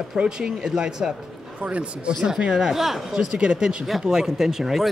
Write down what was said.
Approaching, it lights up. For instance. Or something like that. Yeah. Just to get attention. People like attention, right? For